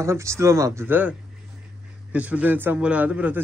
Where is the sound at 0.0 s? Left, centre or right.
Centre.